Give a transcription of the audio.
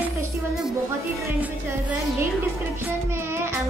Festival में बहुत ही trend पे चल रहा है। लिंक डिस्क्रिप्शन में है।